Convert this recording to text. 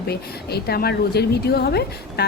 এটা আমার রোজের ভিডিও হবে। তা।